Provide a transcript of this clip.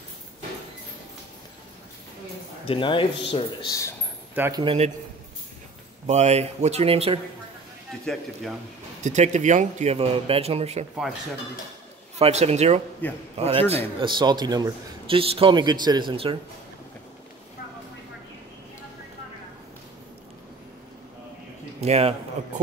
Denied service. Documented by, what's your name, sir? Detective Young. Detective Young, do you have a badge number, sir? 570. 570? Yeah. What's your Oh, that's name? a salty number. Just call me good citizen, sir. Yeah, of course.